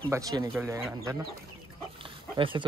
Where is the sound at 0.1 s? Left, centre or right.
Centre.